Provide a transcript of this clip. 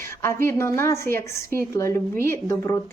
А видно нас як світло любві, доброти.